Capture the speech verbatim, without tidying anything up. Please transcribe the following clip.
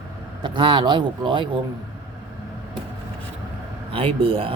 สักห้าร้อยหกร้อยองค์ หายเบื่อ